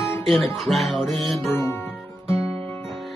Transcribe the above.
In a crowded room.